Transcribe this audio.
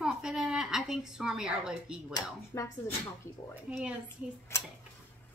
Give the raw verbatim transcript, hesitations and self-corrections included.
Won't fit in it. I think Stormy or Loki will. Max is a chunky boy. He is. He's thick.